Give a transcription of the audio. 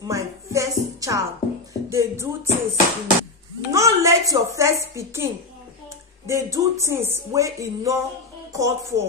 My first child dey do things. No let your first pikin dey do things wey e no call for.